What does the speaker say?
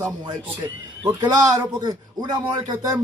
Mujer, porque claro, porque una mujer que está en